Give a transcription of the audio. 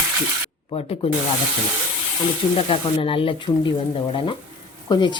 போட்டு கொஞ்சம் வதக்கணும். அந்த சுண்டைக்காய் கொஞ்சம் நல்லா சுண்டி வந்த உடனே கொஞ்சம்.